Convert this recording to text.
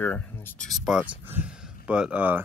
Here, these two spots. But